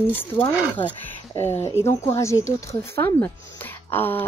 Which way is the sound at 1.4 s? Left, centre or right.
Centre.